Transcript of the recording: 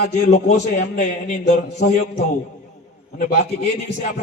જે લોકો છે એમને એની અંદર સહયોગ થવું અને બાકી એ દિવસે આપણે.